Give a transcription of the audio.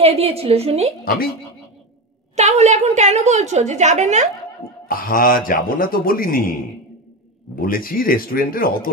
দিয়েছিল শুনি? আমি? তাহলে এখন কেন বলছো যে যাবে না? আহা, যাব না তো বলিনি, বলেছি রেস্টুরেন্টের অত।